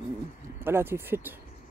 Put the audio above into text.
Relativ fit.